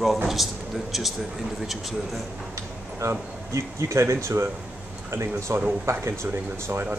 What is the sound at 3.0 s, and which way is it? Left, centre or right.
Speech, right.